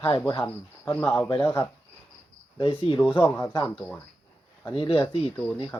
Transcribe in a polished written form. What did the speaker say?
ถ่ายบ่ทันเพิ่นมาเอาไปแล้วครับ ได้4 โล 2ครับสามตัว อันนี้เหลือสี่ตัวนี้ครับ